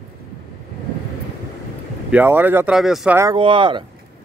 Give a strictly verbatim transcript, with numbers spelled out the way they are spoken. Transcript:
E a hora de atravessar é agora.